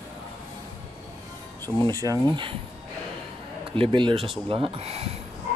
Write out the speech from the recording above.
So muna siyang leveler sa suga.